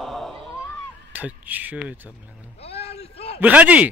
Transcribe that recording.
Да чё это, блин? Выходи!